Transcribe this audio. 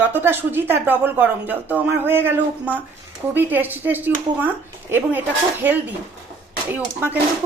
যতটা সুজি তার ডবল গরম জল। তো আমার হয়ে গেল উপমা। খুবই টেস্টি টেস্টি উপমা এবং এটা খুব হেলদি। এই উপমা কিন্তু।